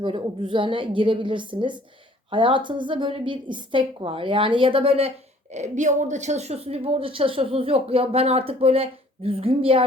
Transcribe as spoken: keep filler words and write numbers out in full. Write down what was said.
Böyle o düzene girebilirsiniz. Hayatınızda böyle bir istek var. Yani ya da böyle bir orada çalışıyorsunuz, bir orada çalışıyorsunuz. Yok ya, ben artık böyle düzgün bir yer.